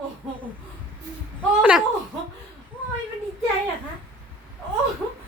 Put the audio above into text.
โอ้ น่ะ โอ้ยมันดีใจเหรอคะ โอ้